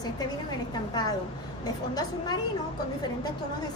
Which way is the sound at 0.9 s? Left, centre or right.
Centre.